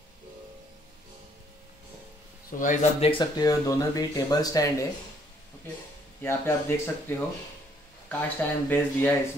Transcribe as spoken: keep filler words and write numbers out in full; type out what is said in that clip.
So guys आप देख सकते हो दोनों भी टेबल स्टैंड है। ओके, यहाँ पे आप देख सकते हो cast iron base दिया है इसमें।